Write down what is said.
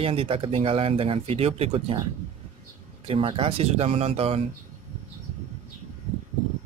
Tidak ketinggalan dengan video berikutnya. Terima kasih sudah menonton.